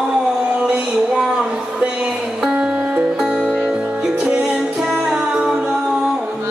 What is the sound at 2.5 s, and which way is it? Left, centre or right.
Music, centre.